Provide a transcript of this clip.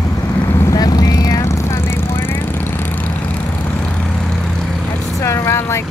11 a.m. Sunday morning. I just turn around like